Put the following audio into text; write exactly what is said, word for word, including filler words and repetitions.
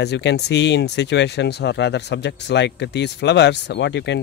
As you can see in situations or rather subjects like these flowers, what you can